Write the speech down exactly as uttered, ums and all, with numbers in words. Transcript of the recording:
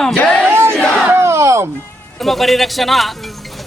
ధర్మ పరిరక్షణ.